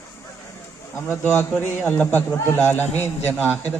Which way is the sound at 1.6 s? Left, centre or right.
Left.